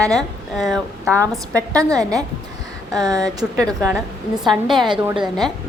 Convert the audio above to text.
ഞാൻ പെട്ടെന്ന് തന്നെ ചുട്ടെടുക്കുകയാണ്. ഇന്ന് സൺഡേ ആയതുകൊണ്ട് തന്നെ.